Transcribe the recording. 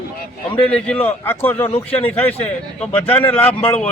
અમરેલી જિલ્લો આખો જો નુકસાની થાય છે તો બધાને લાભ મળવો.